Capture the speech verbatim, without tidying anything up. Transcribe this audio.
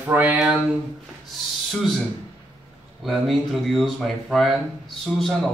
Friend Susan. Let me introduce my friend Susan.